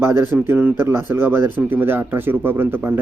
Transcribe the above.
बाजार समितीनंतर लासलगाव बाजार समितीमध्ये 1800 रुपयापर्यंत पांढऱ्या.